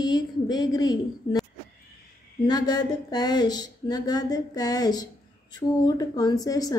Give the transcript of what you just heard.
भीख, बेगरी। नगद, कैश, नगद, कैश। छूट, कॉन्सेशन।